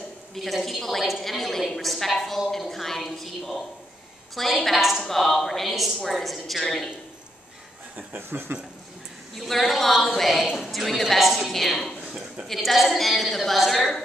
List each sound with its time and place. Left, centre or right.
0.3 s a woman's voice: centre
4.6 s a woman's voice: centre
8.1 s speech: right
9.3 s a woman's voice: centre
12.0 s a sound: right
12.5 s a woman's voice: centre